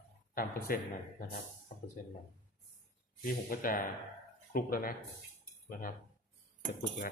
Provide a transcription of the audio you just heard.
ตามเปอร์เซ็นต์มันนะครับตามเปอร์เซ็นต์มัน นี่ผมก็จะ คลุกแล้ว นะครับ จะคลุกแล้ว